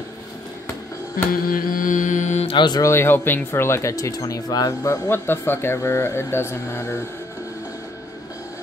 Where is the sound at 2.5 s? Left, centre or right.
Left.